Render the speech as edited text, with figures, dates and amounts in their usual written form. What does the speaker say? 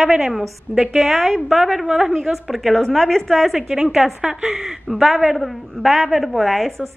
Ya veremos. De qué hay, va a haber boda, amigos, porque los novios todavía se quieren casar. Va a haber boda, eso sí.